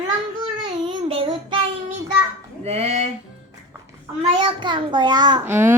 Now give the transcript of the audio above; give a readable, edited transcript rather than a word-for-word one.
노란불은 네 글자입니다. 네. 엄마 이렇게 한 거야.